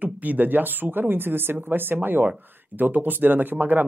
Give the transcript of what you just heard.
Entupida de açúcar, o índice glicêmico vai ser maior. Então eu estou considerando aqui uma granola.